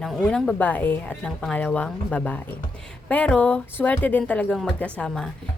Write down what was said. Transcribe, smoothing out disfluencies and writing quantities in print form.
Ng unang babae at ng pangalawang babae. Pero, swerte din talagang magkasama.